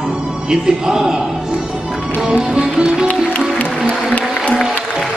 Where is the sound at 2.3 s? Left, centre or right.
Centre.